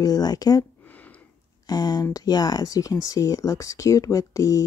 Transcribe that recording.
Really like it. And yeah, as you can see, it looks cute with the